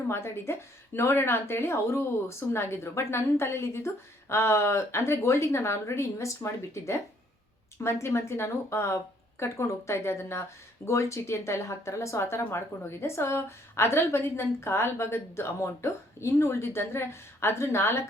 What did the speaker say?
ಮಾತಾಡಿದ್ದೆ, ನೋಡೋಣ ಅಂತೇಳಿ ಅವರು ಸುಮ್ಮನಾಗಿದ್ರು. ಬಟ್ ನನ್ನ ತಲೆಯಲ್ಲಿ ಇದ್ದಿದ್ದು ಅಂದರೆ ಗೋಲ್ಡಿಗೆ ನಾನು ಆಲ್ರೆಡಿ ಇನ್ವೆಸ್ಟ್ ಮಾಡಿ ಬಿಟ್ಟಿದ್ದೆ. ಮಂತ್ಲಿ ಮಂತ್ಲಿ ನಾನು ಕಟ್ಕೊಂಡು ಹೋಗ್ತಾ ಇದ್ದೆ ಅದನ್ನು. ಗೋಲ್ಡ್ ಚೀಟಿ ಅಂತ ಎಲ್ಲ ಹಾಕ್ತಾರಲ್ಲ, ಸೊ ಆ ಥರ ಮಾಡ್ಕೊಂಡು ಹೋಗಿದ್ದೆ. ಸೊ ಅದರಲ್ಲಿ ಬಂದಿದ್ದು ನನ್ನ ಕಾಲು ಭಾಗದ ಅಮೌಂಟು. ಇನ್ನು ಉಳಿದಿದ್ದಂದರೆ ಅದ್ರ ನಾಲ್ಕು.